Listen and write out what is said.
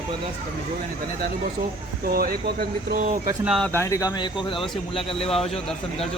જબરદસ્ત તમે જોયું અને તને અનુભવશો. તો એક વખત મિત્રો, કચ્છના ધાણેટી ગામે એક વખત અવશ્ય મુલાકાત લેવા આવજો, દર્શન કરજો.